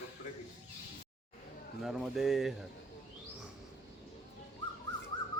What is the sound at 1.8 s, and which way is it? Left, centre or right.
Speech, centre.